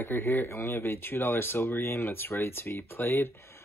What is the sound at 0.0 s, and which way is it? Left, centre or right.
Speech, left.